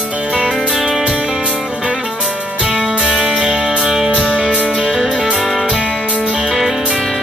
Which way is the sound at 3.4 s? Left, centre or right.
Centre.